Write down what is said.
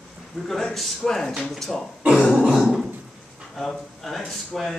We've got x squared on the top. And x squared